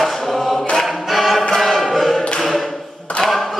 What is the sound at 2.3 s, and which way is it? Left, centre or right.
Tap, centre.